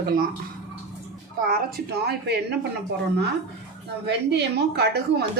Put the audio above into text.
இப்போ அரைச்சிட்டோம். இப்போ என்ன பண்ண போகிறோன்னா, வெந்தயமும் கடுகும் வந்து.